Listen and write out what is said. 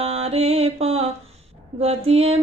રે પગથિયે.